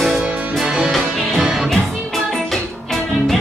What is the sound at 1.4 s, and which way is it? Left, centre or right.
Music, centre.